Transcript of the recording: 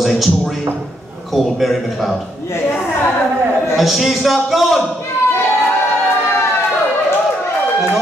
A Tory called Mary McLeod. Yes. And she's not gone! And